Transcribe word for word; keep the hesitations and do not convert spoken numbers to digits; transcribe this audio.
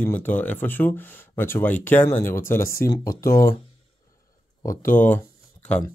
אותו איפשהו, והתשובה היא כן, אני רוצה לשים אותו, אותו כאן.